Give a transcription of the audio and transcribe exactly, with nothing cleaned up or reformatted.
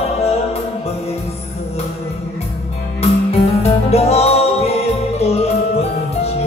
Em bây giờ đã biết tôi vẫn.